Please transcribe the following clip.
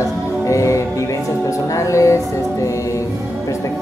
Vivencias personales, perspectivas.